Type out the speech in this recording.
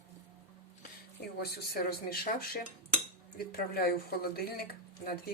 І ось усе розмішавши, відправляю в холодильник на 2.